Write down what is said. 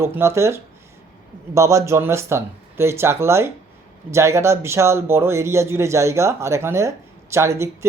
লোকনাথের বাবার জন্মস্থান। তো এই চাকলায় জায়গাটা বিশাল বড় এরিয়া জুড়ে জায়গা, আর এখানে চারিদিক।